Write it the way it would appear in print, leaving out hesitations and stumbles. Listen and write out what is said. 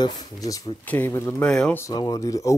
It just came in the mail, so I want to do the